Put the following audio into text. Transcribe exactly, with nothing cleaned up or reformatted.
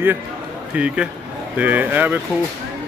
ہے، ٹھیک ہے۔ تے ایہہ ویکھو۔